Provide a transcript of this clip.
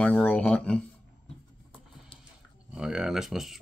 Roll hunting. Oh yeah, and this must